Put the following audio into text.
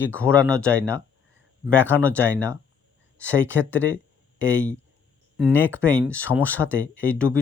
ঘোরানো যায় না, বেঁকানো যায় না, সেই ক্ষেত্রে এই নেক পেইন সমস্যাতে এই ডুবি।